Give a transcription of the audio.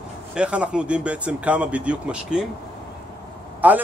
איך אנחנו יודעים בעצם כמה בדיוק משקים? א',